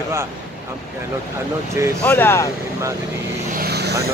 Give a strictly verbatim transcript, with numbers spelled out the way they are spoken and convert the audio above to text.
Va. Anoche Hola. En Madrid.